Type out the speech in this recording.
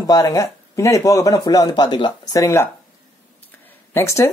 பாருங்க, பின்னாடி போக போக ஃபுல்லா வந்து பாத்துக்கலாம். சரிங்களா? நெக்ஸ்ட்.